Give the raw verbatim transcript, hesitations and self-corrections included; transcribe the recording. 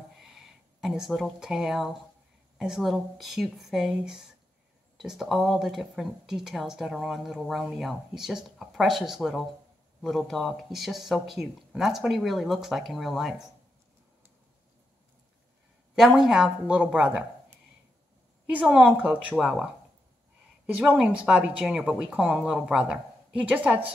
And his little tail, his little cute face, just all the different details that are on little Romeo. He's just a precious little, little dog. He's just so cute. And that's what he really looks like in real life. Then we have little brother. He's a long coat Chihuahua. His real name's Bobby Junior, but we call him Little Brother. He just had